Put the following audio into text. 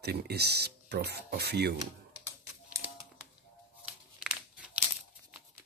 Team is proud of you.